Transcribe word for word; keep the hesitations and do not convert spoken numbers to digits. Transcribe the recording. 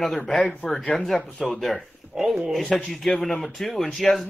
Another bag for Jen's episode there. Oh, She said she's giving them a two, and she hasn't.